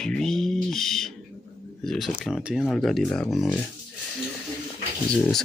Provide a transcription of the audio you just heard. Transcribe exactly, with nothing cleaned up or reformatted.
Pi zéro sept quarante et un, on regarde là, on voit. zéro.